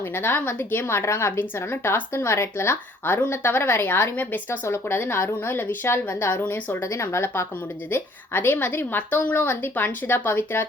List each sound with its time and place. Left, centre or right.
0.1 s speech: left